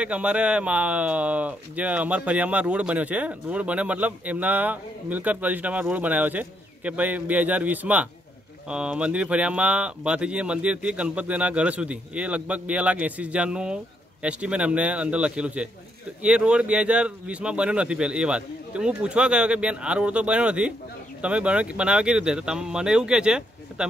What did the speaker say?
એક અમારે જે અમારા ફરિયામાં રોડ બન્યો છે, રોડ બને મતલબ એમના મિલકત પ્રતિષ્ઠામાં રોડ બનાવ્યો છે કે ભાઈ 2020માં મંદિર ફળિયામાં ભાથીજી મંદિરથી ગણપતિના ઘર સુધી એ લગભગ 2,80,000નું એસ્ટિમેટ અમને અંદર લખેલું છે. તો એ રોડ 2020માં બન્યો નથી પહેલાં એ વાત. તો હું પૂછવા ગયો કે બેન, આ રોડ તો બન્યો નથી, તમે બનાવ્યો કેવી રીતે? તો મને એવું કહે છે કે તમે